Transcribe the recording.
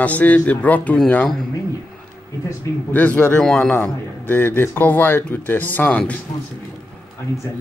See, they brought two yam. This very one now, they cover it with a sand.